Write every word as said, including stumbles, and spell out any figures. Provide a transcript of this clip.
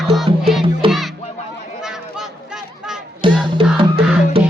หกเจ็ดแปด ห้าหกเจ็ดแปดหนึ่งสองสามสี่